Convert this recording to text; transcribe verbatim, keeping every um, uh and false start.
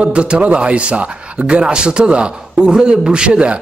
Talada haysa, ganacsatada, ururada bulshada.